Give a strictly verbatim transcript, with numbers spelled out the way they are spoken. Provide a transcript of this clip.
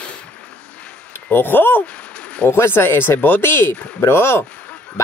¡Ojo! ¡Ojo ese, ese boti, bro!